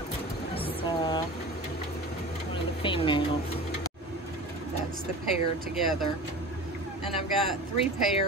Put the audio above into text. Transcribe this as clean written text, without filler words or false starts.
That's one of the females. That's the pair together. And I've got three pair.